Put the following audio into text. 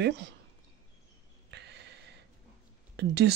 D.